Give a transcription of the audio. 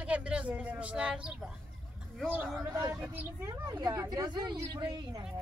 Biraz kızmışlardı da. Yok, Uğurlu dediğimiz yer var ya. Yazın buraya iner.